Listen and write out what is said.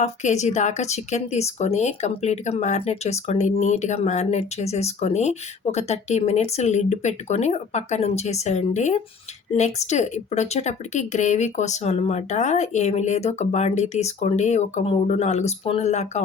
Half KG దాకా chicken తీసుకొని కంప్లీట్గా మ్యారినేట్ చేసుకోండి. నీట్గా మ్యారినేట్ చేసేసుకొని ఒక 30 మినిట్స్ లిడ్ పెట్టుకొని పక్కన ఉంచేసేయండి. నెక్స్ట్ ఇప్పుడు వచ్చేటప్పటికి గ్రేవీ కోసం అనమాట. ఏమి లేదు, ఒక బాండీ తీసుకోండి. ఒక 3-4 స్పూన్ల దాకా.